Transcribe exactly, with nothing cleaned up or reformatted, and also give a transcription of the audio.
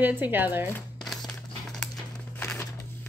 Get it together.